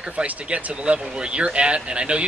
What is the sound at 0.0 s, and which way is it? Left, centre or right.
Speech, right.